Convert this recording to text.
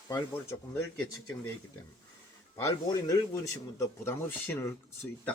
발볼이 조금 넓게 측정되어 있기 때문에 발볼이 넓으신 분도 부담 없이 신을 수 있다.